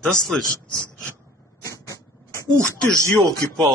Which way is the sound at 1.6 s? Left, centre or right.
Left.